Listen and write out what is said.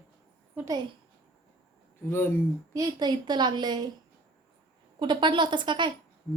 कुठे? तुला. ये इथं, इथं लागलंय. कुठं पडला होतास का काय?